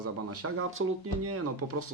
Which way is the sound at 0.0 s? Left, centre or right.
Right.